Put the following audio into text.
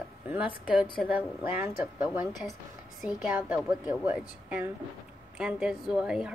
Must go to the land of the Winkies, seek out the Wicked Witch, and destroy her.